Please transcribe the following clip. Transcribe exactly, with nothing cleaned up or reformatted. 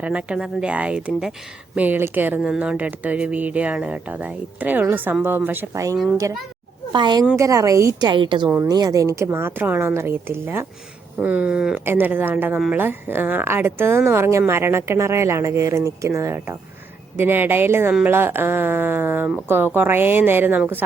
മരണക്കിണറിന്റെ ആ ഇതിന്റെ മേളിൽ കയറി നിന്നുകൊണ്ട് എടുത്ത ഒരു വീഡിയോ ആണ് കേട്ടോ. അതാ ഇത്രയേ ഉള്ളൂ സംഭവം. പക്ഷെ ഭയങ്കര ഭയങ്കര റേറ്റായിട്ട് തോന്നി. അതെനിക്ക് മാത്രമാണോ എന്നറിയത്തില്ല. എന്നിട്ട് താണ്ട നമ്മൾ അടുത്തതെന്ന് പറഞ്ഞാൽ മരണക്കിണറയിലാണ് കയറി നിൽക്കുന്നത് കേട്ടോ. ഇതിനിടയിൽ നമ്മൾ കുറേ നേരം നമുക്ക്.